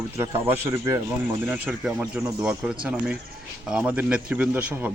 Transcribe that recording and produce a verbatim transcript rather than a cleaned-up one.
পবিত্র কাবা শরীফে এবং মদিনা শরীফে আমার জন্য দোয়া করেছেন। আমি আমাদের নেতৃবৃন্দ সহ।